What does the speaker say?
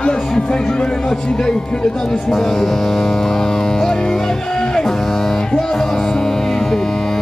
Bless you, thank you very much indeed. We couldn't have done this without you. Are you ready for our last song of the evening?